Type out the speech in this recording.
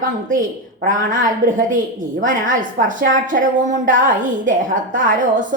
പങ്ക്തി, പ്രാണാൽ ബൃഹതി, ജീവനാൽ സ്പർശാക്ഷരവുമുണ്ടായി. ദേഹത്താലോ.